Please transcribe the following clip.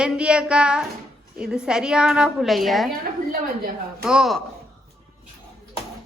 ஜெயந்தி அக்கா, இது சரியான புள்ளைய. ஓ.